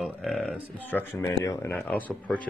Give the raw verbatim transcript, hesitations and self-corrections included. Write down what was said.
As instruction manual, and I also purchased